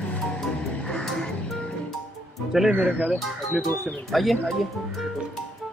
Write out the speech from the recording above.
चले, मेरा ख्याल है अगले दोस्त से मिलते हैं। आइए आइए।